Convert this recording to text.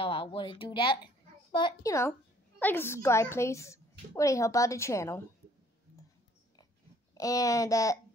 I want to do that. But, you know, like and subscribe, please. Really help out the channel. And